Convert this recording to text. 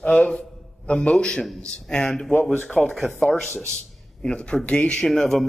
of emotions and what was called catharsis, the purgation of